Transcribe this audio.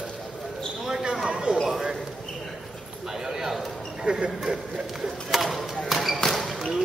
拢爱刚好过往的。买了了。